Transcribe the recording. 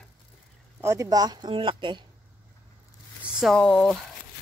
O, di ba? Ang laki. So,